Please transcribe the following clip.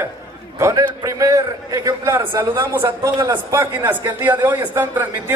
Con el primer ejemplar, saludamos a todas las páginas que el día de hoy están transmitiendo.